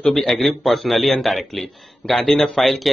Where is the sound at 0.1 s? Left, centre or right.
Centre.